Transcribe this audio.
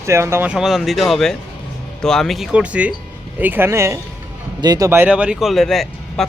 এখন তো আমার সমাধান দিতে হবে। তো আমি কি করছি, এইখানে যেহেতু বাইরে বাড়ি করলে।